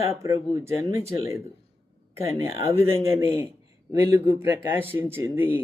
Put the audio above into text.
ప్రభు జన్మించలేదు, కానీ ఆ విధంగానే వెలుగు ప్రకాశించింది.